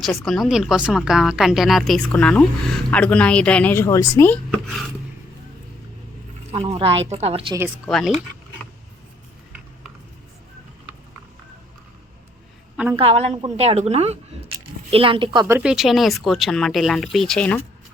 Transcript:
చేసుకుందాం. దీనికోసం ఒక కంటైనర్ తీసుకున్నాను. అడుగున ఈ డ్రైనేజ్ హోల్స్ని మనం రాయితో కవర్ చేసుకోవాలి. మనం కావాలనుకుంటే అడుగున ఇలాంటి కొబ్బరి పీచు అయినా వేసుకోవచ్చు అనమాట. ఇలాంటి పీచు అయినా.